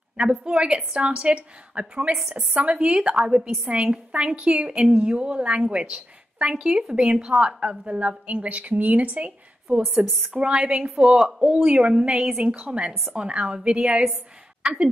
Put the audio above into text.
Now, before I get started, I promised some of you that I would be saying thank you in your language. Thank you for being part of the Love English community, for subscribing, for all your amazing comments on our videos, and for